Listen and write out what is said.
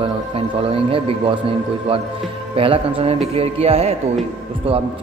Fan following है। Big boss ने इनको इस बार पहला कंटेस्टेंट डिक्लेयर किया है। तो दोस्तों आप।